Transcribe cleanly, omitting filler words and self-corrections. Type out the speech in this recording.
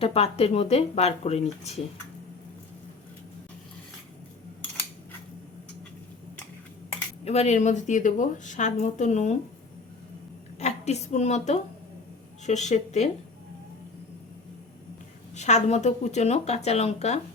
একটা পাত্রের মধ্যে বার করে নিচ্ছি। এবার এর মধ্যে দিয়ে দেবো স্বাদ মতো নুন, 1 স্পুন মতো সর্ষের তেল, স্বাদ মতো কুচনো কাঁচা লঙ্কা।